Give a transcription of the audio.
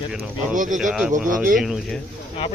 રૂપિયાનો ભાવ છે. આ પણ હાવ ઝીણું છે.